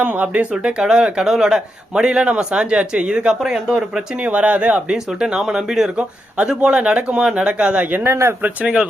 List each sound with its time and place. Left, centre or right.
0.0 s speech: right
0.5 s a man's voice: centre
4.2 s a man's voice: right; by 5.9 s centre
6.0 s speech: right
7.9 s speech: right
8.4 s speech: right